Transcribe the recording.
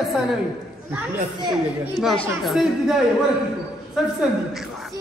ثانوي. باشە. سێ ابتدائية وەرە کردووە. سەر چەندی؟